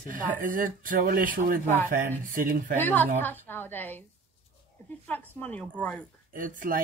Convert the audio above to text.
Is a trouble issue with my fan. Ceiling fan is Who has not. cash nowadays? If you flex money, you're broke. It's like.